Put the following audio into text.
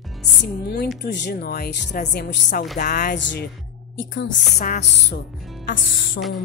Se muitos de nós trazemos saudade e cansaço à sombra.